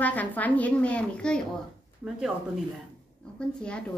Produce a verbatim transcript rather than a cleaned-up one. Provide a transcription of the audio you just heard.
ว่าคันฝันเห็นแม่นี่เคยออก มันจะออกตัวนี้แหละ เอาเพิ่นเสียโด